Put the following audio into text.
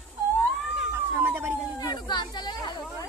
আমাদের বাড়ি। গান চালালে।